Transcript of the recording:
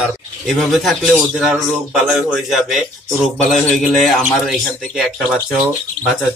এভাবে থাকলে ওদের আরো রোগ বালাই হয়ে যাবে। তো রোগ বালাই হয়ে গেলে আমার এখান থেকে একটা বাচ্চাও বাঁচার।